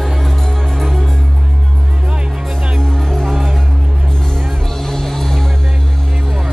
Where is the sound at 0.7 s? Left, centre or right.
Centre.